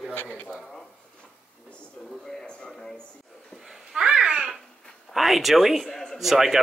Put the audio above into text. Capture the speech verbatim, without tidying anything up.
Hi, Joey. So I got.